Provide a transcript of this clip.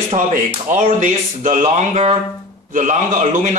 Topic, all this, the longer aluminum.